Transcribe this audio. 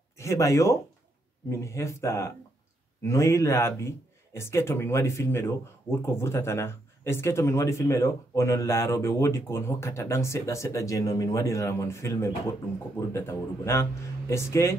Heɓa yo min hefta noy laabi, est-ce que to min waɗi filme ɗo, woodi ko vurtata na? Est-ce que to min waɗi filme ɗo, onon laarooɓe woodi ko on hokkata ɗan seɗɗa seɗɗa je no min waɗirana mon filme boɗɗum ko ɓurdata wooɗugo na? Est-ce que